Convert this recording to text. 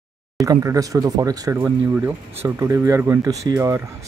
Welcome traders to the Forex Trade One new video. So today we are going to see our